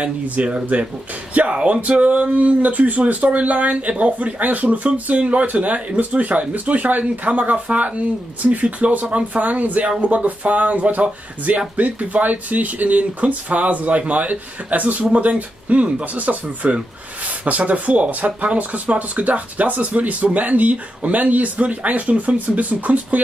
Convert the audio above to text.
Mandy sehr, sehr gut. Ja, und natürlich so die Storyline. Er braucht wirklich 1 Stunde 15. Leute, ne? Ihr müsst durchhalten. Müsst durchhalten. Kamerafahrten, ziemlich viel Close-Up am Anfang, sehr rübergefahren und so weiter. Sehr bildgewaltig in den Kunstphasen, sag ich mal. Es ist, wo man denkt, was ist das für ein Film? Was hat er vor? Was hat Panos Cosmatos gedacht? Das ist wirklich so Mandy. Und Mandy ist wirklich 1 Stunde 15 ein bisschen Kunstprojekt.